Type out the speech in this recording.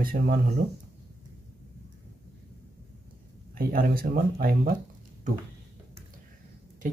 এর মান হলো IRMS এর মান IM বাদ 2। ঠিক।